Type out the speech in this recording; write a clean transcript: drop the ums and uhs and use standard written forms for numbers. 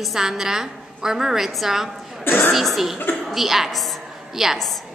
Sandra or Maritza or Cece, the ex. Yes.